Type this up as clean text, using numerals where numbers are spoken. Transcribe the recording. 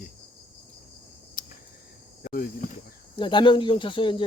얘기를 또 하시죠. 남양주 경찰서에 이제.